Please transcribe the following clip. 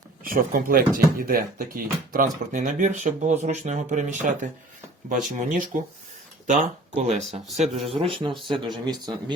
Що в комплекті йде такий транспортний набір, щоб було зручно його переміщати. Бачимо ніжку та колеса. Все дуже зручно, все дуже місце.